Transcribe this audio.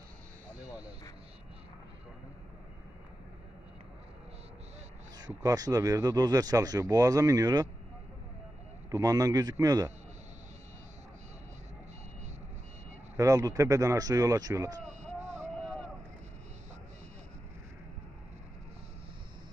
Alev alev. Şu karşıda bir yerde dozer çalışıyor. Boğaza mı iniyor o? Dumandan gözükmüyor da. Herhalde tepeden aşağı yol açıyorlar.